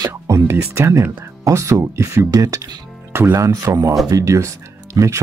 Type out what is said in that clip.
on this channel. Also, if you get to learn from our videos, make sure